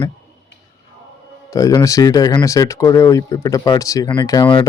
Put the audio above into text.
তাই জন্য সিঁড়িটা এখানে সেট করে ওই পেঁপেটা পাড়ছি। এখানে ক্যামেরাটা।